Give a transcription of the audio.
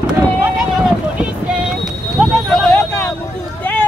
Bobenga bapolisi, bobenga mutu te.